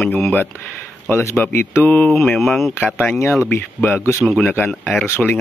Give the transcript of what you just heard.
Menyumbat. Oleh sebab itu memang katanya lebih bagus menggunakan air suling.